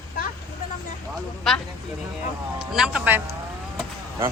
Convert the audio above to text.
ไป นำกันไป